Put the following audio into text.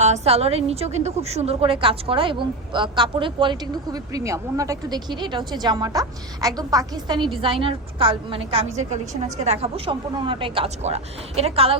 সালোয়ারের নিচেও কিন্তু খুব সুন্দর করে কাজ করা এবং কাপড়ের কোয়ালিটি কিন্তু খুবই প্রিমিয়াম। ওড়নাটা একটু দেখিয়ে দিই, এটা হচ্ছে জামাটা, একদম পাকিস্তানি ডিজাইনার মানে কামিজের কালেকশন আজকে দেখাবো। সম্পূর্ণ ওড়নাটাই কাজ করা। এটা কালার।